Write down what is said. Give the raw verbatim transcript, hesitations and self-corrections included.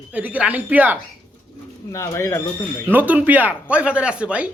এটা কি running peer? না ভাই, এটা নতুন ভাই। নতুন পিয়ার। কয় ফেদারে আছে ভাই?